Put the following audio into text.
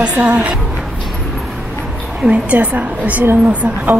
さ、めっちゃさ、後ろのさ、